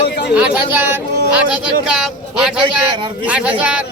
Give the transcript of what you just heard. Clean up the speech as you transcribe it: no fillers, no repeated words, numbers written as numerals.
8000, 8000 টাকা, 8000, 8000।